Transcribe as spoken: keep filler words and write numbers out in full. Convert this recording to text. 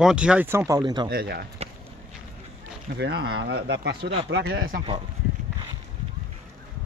Ponte já é de São Paulo, então? É, já. Não vem, não, da, passou da placa já é São Paulo.